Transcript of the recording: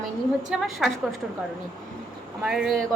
নিই হচ্ছে আমার শ্বাসকষ্টর কারণে। আমার।